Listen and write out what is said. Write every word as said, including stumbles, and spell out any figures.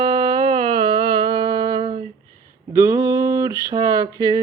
দূর শাখে।